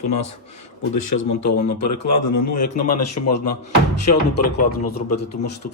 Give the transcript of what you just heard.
У нас буде ще змонтовано перекладину. Ну, як на мене, ще можна ще одну перекладину зробити, тому що тут.